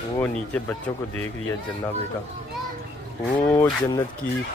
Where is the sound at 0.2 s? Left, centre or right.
Centre.